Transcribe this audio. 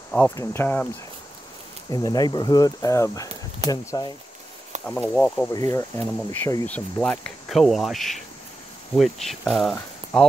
Oftentimes in the neighborhood of ginseng. I'm going to walk over here and I'm going to show you some black cohosh, which all